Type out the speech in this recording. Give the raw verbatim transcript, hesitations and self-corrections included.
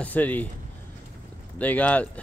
City. They got.